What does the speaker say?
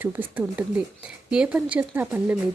చూపిస్తూ ఉంటుంది. ఏ పని చేసినా ఆ పనుల మీద.